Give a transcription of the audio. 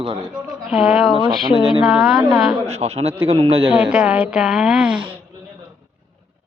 ঘরে। হ্যাঁ অবশ্যই, না না, শ্মশানের থেকে নোংরা জায়গায়। এটা এটা হ্যাঁ।